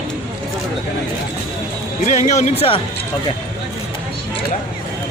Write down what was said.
ಇರಿ ಹಂಗೆ ಒಂದು ನಿಮಿಷ. ಓಕೆ.